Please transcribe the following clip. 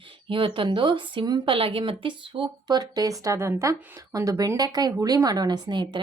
ಇವತ್ತೊಂದು ಸಿಂಪಲಾಗಿ ಮತ್ತು ಸೂಪರ್ ಟೇಸ್ಟ್ ಆದಂಥ ಒಂದು ಬೆಂಡೆಕಾಯಿ ಹುಳಿ ಮಾಡೋಣ ಸ್ನೇಹಿತರೆ.